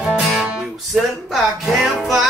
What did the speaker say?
We were sitting by a campfire.